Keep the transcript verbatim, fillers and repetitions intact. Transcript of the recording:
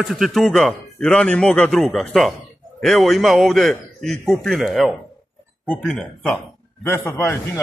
Će ti tuga i rani moga druga, šta? Evo ima ovde i kupine, evo. Kupine, šta? dvesta dvadeset dinara.